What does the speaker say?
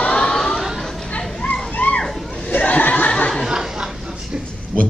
What